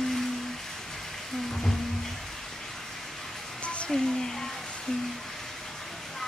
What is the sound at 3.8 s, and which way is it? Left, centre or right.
Speech, centre.